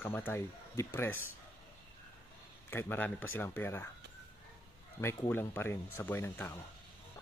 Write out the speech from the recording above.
Kamatay, depressed. Kahit marami pa silang pera, may kulang pa rin sa buhay ng tao.